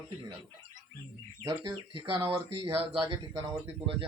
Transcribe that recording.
मिळेल का? जर ते ठिकाणावरती, ह्या जागे ठिकाणावरती तुला जे.